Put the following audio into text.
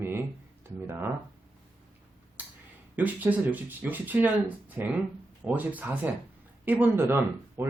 듭니다. 67세, 67년생, 54세 이분들은 올